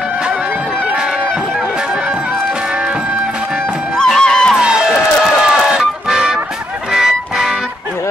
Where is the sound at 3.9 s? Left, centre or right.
Centre.